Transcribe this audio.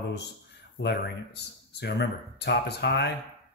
Those lettering is. So remember, top is high,